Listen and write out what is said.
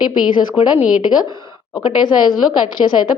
Pieces కూడా నీట్గా ఒకటే సైజులో కట్ చేసి అయితే.